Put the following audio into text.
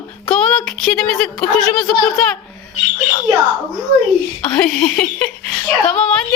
Kovala kedimizi, kuşumuzu kurtar. Ya. Ay. Tamam anne.